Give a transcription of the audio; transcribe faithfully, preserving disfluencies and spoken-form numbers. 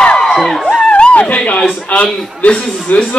Sweet. Okay, guys. Um, this is this is.